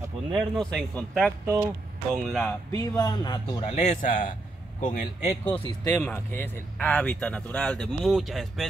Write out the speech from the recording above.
A ponernos en contacto con la viva naturaleza, con el ecosistema, que es el hábitat natural de muchas especies.